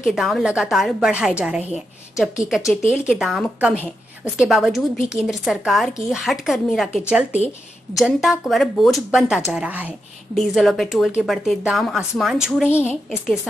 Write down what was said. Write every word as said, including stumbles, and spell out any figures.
के दाम लगातार बढ़ाए जा रहे हैं, जबकि कच्चे तेल के दाम कम हैं। उसके बावजूद भी केंद्र सरकार की हठकर्मिता के चलते जनता पर बोझ बनता जा रहा है। डीजल और पेट्रोल के बढ़ते दाम आसमान छू रहे हैं। इसके।